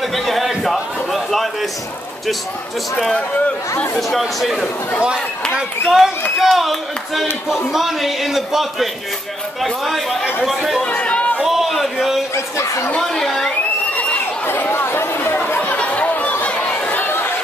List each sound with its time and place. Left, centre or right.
0.1 s a sound: centre
4.4 s a man's voice: centre
5.9 s a man's voice: centre
11.0 s a sound: left
11.4 s a man's voice: centre
14.1 s chatter: left
15.6 s chatter: left